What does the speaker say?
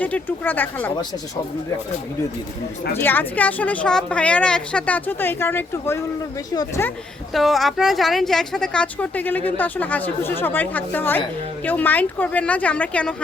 টুকরা দেখালাম। সবার শেষে সবগুলোর একটা ভিডিও দিয়ে দিবেন। জি, আজকে আসলে সব ভাইয়ারা একসাথে আছো তো এই কারণে একটু হই হুল্লোড় বেশি হচ্ছে। তো আপনারা জানেন যে একসাথে কাজ করতে গেলে কিন্তু আসলে হাসি খুশি সবাই থাকতে হয়, কেউ মাইন্ড করবেন না যে আমরা কেন।